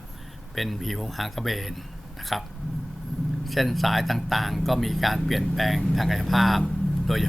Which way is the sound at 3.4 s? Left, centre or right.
Centre.